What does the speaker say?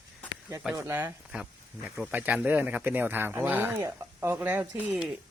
อย่าโกรธนะ ครับอยากโกรธป้าจันเด้อนะครับ เป็นแนวทางเพราะว่า อันนี้ออกแล้วที่